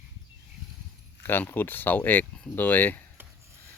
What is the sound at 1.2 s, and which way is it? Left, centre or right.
Speech, left.